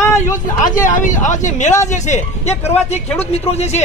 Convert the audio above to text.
આ યોજના આજે આવી આ જે મેળા જે છે એ કરવાથી ખેડૂત મિત્રો જે છે.